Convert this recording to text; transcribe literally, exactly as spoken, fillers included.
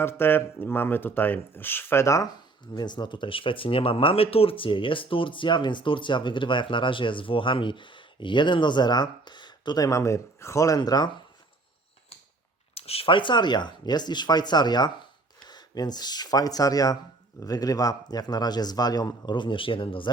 Kartę. Mamy tutaj Szweda, więc no tutaj Szwecji nie ma. Mamy Turcję, jest Turcja, więc Turcja wygrywa jak na razie z Włochami jeden do zera. Tutaj mamy Holendra. Szwajcaria, jest i Szwajcaria, więc Szwajcaria wygrywa jak na razie z Walią również jeden do zera.